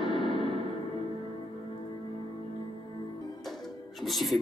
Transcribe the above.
Je me suis fait